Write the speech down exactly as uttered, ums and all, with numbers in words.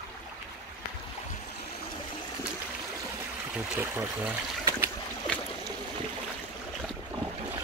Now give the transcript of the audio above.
Little chip right there.